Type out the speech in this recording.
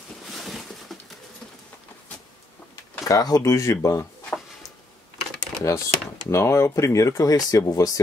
Carro do Jiban. Olha só, não é o primeiro que eu recebo. Você